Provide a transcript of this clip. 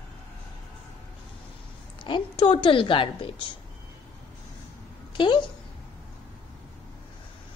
And total garbage. Okay.